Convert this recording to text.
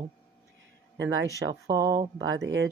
And they shall fall by the edge.